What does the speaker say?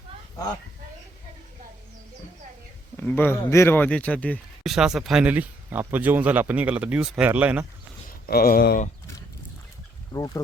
बर, दे रे बाबा, दे चहा दे. विषय असं, फायनली आपण जेवण झालं, आपण निघाला तर ड्यूस फायरला आहे ना रोटर.